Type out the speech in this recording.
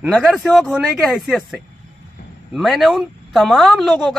नगर सेवक होने के हैसियत से मैंने उन तमाम लोगों का।